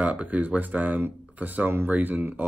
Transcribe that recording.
Because West Ham, for some reason,